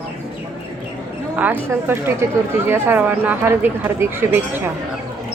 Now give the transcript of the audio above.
आज संकष्टी चतुर्थीच्या सर्वांना हार्दिक हार्दिक शुभेच्छा.